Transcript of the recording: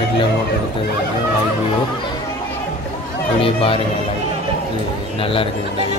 போட்டு எடுத்தது வந்து வைட் வியூ. அப்படியே பாருங்கள், இது நல்லா இருக்குது இந்த.